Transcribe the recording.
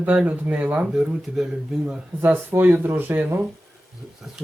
Тебе, Людмила, Беру тебя, Людмила, за свою дружину. За.